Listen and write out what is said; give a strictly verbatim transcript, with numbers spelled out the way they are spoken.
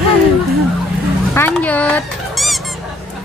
Lanjut.